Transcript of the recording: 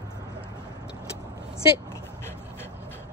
Sit.